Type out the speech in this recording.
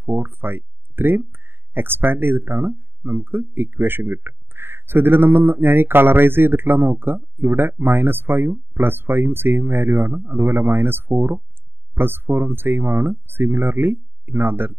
4, 5 ഇത്രയും എക്സ്പാൻഡ് ചെയ്തിട്ടാണ് നമുക്ക് ഇക്വേഷൻ കിട്ടുക. സോ ഇതിൽ നമ്മൾ ഞാൻ ഈ കളറൈസ് ചെയ്തിട്ടുള്ള നോക്കുക, ഇവിടെ -5ഉം +5ഉം സെയിം വാല്യൂ ആണ്. അതുപോലെ -4ഉം +4ഉം സെയിം ആണ്. Similarly in other.